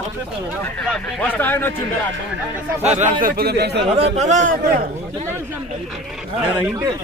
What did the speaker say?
First ఆయన వచ్చింది. నేను ఇంటి.